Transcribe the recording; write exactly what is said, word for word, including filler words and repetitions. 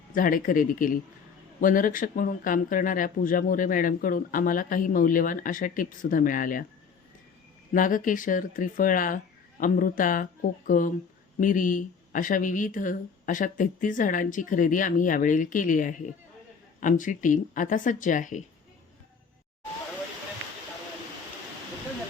झाडे खरेदी केली. वनरक्षक म्हणून काम करणाऱ्या पूजा मोरे मॅडमकडून आम्हाला काही मौल्यवान अशा टिप्ससुद्धा मिळाल्या. नागकेशर, त्रिफळा, अमृता, कोकम, मिरी अशा विविध अशा तेहतीस झाडांची खरेदी आम्ही यावेळी केली आहे. आमची टीम आता सज्ज आहे.